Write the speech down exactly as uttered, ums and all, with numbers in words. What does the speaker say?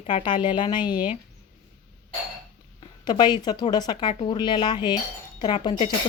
काट आलेला नाही आहे. तर बाईचा थोडासा काट उरलेला आहे, तर आपण त्याच्यातून.